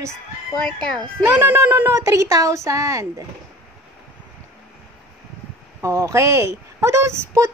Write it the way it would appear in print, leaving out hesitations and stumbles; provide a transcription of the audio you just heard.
4,000. No, 3,000. Okay. Oh, don't put.